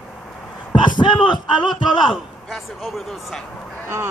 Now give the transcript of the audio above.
Pasemos al otro lado. Pass it over to the other side.